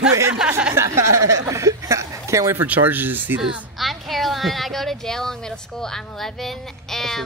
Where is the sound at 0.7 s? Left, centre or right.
Right.